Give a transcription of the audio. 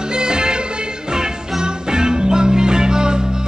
(no speech)